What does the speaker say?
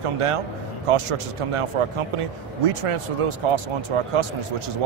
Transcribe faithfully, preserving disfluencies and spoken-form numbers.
Come down, cost structures come down for our company. We transfer those costs onto our customers, which is why.